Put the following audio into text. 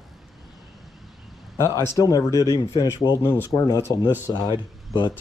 I still never did even finish welding in the square nuts on this side, but